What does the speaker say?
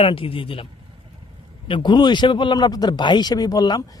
Guarantee দিয়ে দিলাম। এটা গুরু হিসেবে বললাম না, আপনাদের ভাই হিসেবেই বললাম।